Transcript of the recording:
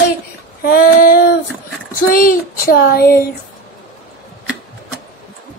I have three child.